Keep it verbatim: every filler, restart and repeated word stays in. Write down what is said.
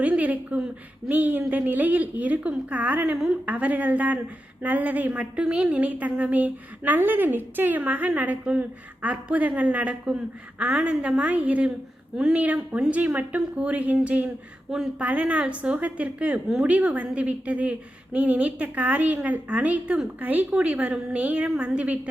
புரிந்திருக்கும். நீ இந்த நிலையில் இருக்கும் காரணமும் அவர்கள்தான். நல்லதை மட்டுமே நினை தங்கமே, நல்லது நிச்சயமாக நடக்கும். அற்புதங்கள் நடக்கும். ஆனந்தமாய் இரு. உன்னிடம் ஒன்றை மட்டும் கூறுகின்றேன். உன் பல நாள் சோகத்திற்கு முடிவு வந்துவிட்டது. நீ நினைத்த காரியங்கள் அனைத்தும் கைகூடி வரும் நேரம் வந்துவிட்டது.